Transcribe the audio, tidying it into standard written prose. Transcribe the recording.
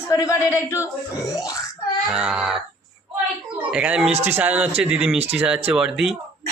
পরিবার এটা একটু। হ্যাঁ, এখানে মিষ্টি সাজানো হচ্ছে, দিদি মিষ্টি সাজাচ্ছে বর্দি।